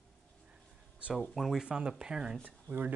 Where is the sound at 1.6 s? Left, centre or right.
Centre.